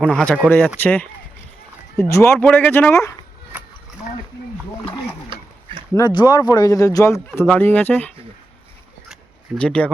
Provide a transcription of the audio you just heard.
এখন হাঁচা করে যাচ্ছে। জোয়ার পড়ে গেছে না গো? না, জোয়ার পড়ে গেছে তো, জল তো দাঁড়িয়ে গেছে। যেটি এখন।